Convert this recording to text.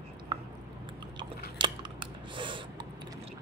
(no speech)